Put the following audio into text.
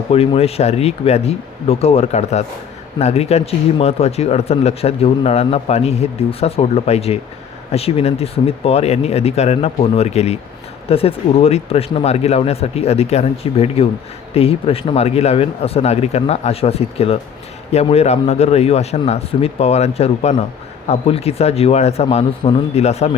धावपळीमुळे शारीरिक व्याधी डोकं वर काढतात. नागरिकांची ही महत्त्वाची अडचण लक्षात घेऊन नळांना पाणी हे दिवसा सोडलं पाहिजे, अशी विनंती सुमित पवार यांनी अधिकाऱ्यांना फोनवर केली. तसेच उर्वरित प्रश्न मार्गी लावण्यासाठी अधिकाऱ्यांची भेट घेऊन तेही प्रश्न मार्गी लावेन असं नागरिकांना आश्वासित केलं. यामुळे रामनगर रहिवाशांना सुमित पवारांच्या रूपानं आपुलकीचा जिव्हाळ्याचा माणूस म्हणून दिलासा मिळाला.